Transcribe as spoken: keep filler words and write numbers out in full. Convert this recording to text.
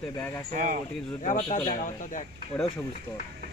Bag আছে, ওটি চলে গেছে, ওটাও সবুজ কর।